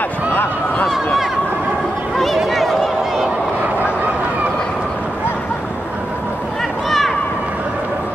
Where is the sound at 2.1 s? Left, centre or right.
Centre.